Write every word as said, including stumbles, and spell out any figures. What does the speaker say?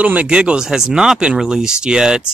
Little McGiggles has not been released yet.